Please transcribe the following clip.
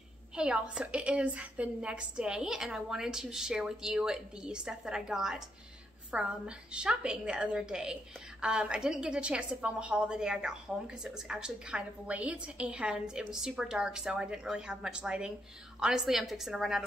Hey y'all, so it is the next day and I wanted to share with you the stuff that I got from shopping the other day. I didn't get a chance to film a haul the day I got home because it was actually kind of late and it was super dark, so I didn't really have much lighting. Honestly, I'm fixing to run out of